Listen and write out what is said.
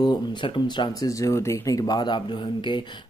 Circumstances जो देखने के बाद आप जो है उनके।